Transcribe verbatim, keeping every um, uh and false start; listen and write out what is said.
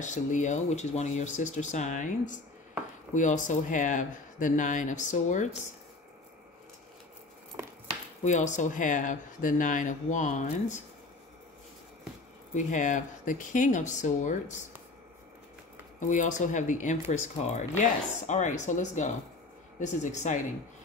To Leo, which is one of your sister signs. We also have the Nine of Swords. We also have the Nine of Wands. We have the King of Swords. And we also have the Empress card. Yes. All right. So let's go. This is exciting.